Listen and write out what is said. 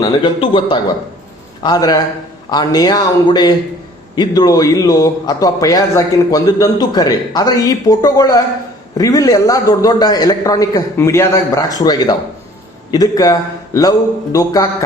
ನನಗಂತೂ ಗೊತ್ತಾಗಬಾರ್ದು. ಆದ್ರೆ ಆ ನೇಹಾ ಅವನ ಗುಡೆ ಇದ್ದಳೋ ಇಲ್ಲೋ ಅಥವಾ ಫಯಾಜ್ ಆಕಿನ ಕೊಂದಿದ್ದಂತೂ ಖರೆ. ಆದ್ರೆ ಈ ಫೋಟೋಗಳ ರಿವೀಲ್ ಎಲ್ಲ ದೊಡ್ಡ ದೊಡ್ಡ ಎಲೆಕ್ಟ್ರಾನಿಕ್ ಮೀಡಿಯಾದಾಗ ಬರಾಕ್ ಶುರು ಆಗಿದಾವೆ. ಇದಕ್ಕೆ ಲವ್ ದೋಖಾ.